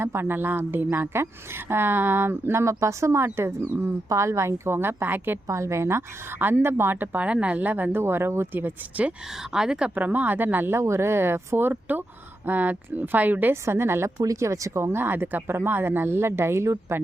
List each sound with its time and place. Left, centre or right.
0.0 s speech: right
5.5 s speech: right
6.4 s speech: right
7.3 s speech: right
7.9 s speech: right
9.5 s a woman's voice: centre
9.9 s speech: right
10.8 s speech: right
11.7 s speech: right
13.5 s speech: right
14.9 s speech: right